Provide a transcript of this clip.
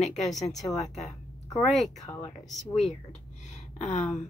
It goes into like a gray color. It's weird.